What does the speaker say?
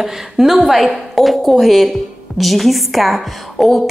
Não vai ocorrer de riscar ou